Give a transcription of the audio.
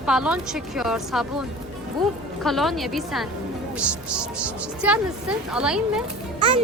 Balon çekiyor sabun. Bu kolonya bir sen. Piş, piş, piş, piş. İstiyor musun? Alayım mı?